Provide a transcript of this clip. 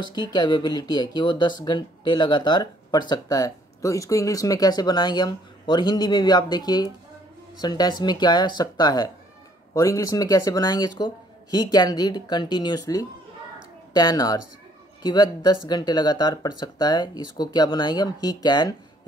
उसकी कैपेबिलिटी है कि वो 10 घंटे लगातार पढ़ सकता है। तो इसको इंग्लिश में कैसे बनाएंगे हम, और हिंदी में भी आप देखिए सेंटेंस में क्या आया, सकता है, और इंग्लिश में कैसे बनाएंगे इसको, he can read continuously 10 hours, कि वह 10 घंटे लगातार पढ़ सकता है। इसको क्या बनाएंगे हम, he can.